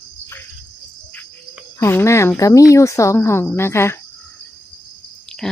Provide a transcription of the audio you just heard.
ห้องน้ำก็มีอยู่สองห้องนะคะ